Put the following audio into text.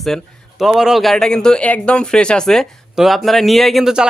তো ওভারঅল গাড়িটা কিন্তু একদম ফ্রেশ আছে। তো আপনারা নিয়ে কিন্তু চালা।